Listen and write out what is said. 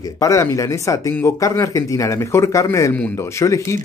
Para la milanesa tengo carne argentina, la mejor carne del mundo. Yo elegí